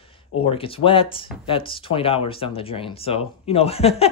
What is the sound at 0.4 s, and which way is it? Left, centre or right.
Speech, centre.